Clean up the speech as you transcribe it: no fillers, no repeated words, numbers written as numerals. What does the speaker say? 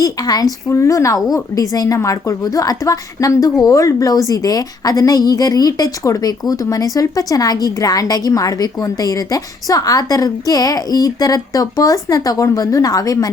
Hands full ನಾವು ಡಿಸೈನ್ನ ಮಾಡ್ಕೊಳ್ಬೋದು. ಅಥವಾ ನಮ್ಮದು ಓಲ್ಡ್ ಬ್ಲೌಸ್ ಇದೆ, ಅದನ್ನು ಈಗ ರೀಟಚ್ ಕೊಡಬೇಕು, ತುಂಬಾ ಸ್ವಲ್ಪ ಚೆನ್ನಾಗಿ ಗ್ರ್ಯಾಂಡಾಗಿ ಮಾಡಬೇಕು ಅಂತ ಇರುತ್ತೆ. ಸೊ ಆ ಥರಕ್ಕೆ ಈ ಥರದ ಪರ್ಸ್ನ ತೊಗೊಂಡು ಬಂದು ನಾವೇ ಮನೆ.